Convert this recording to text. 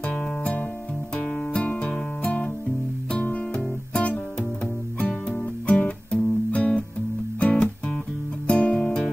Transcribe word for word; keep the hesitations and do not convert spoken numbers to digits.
(no speech)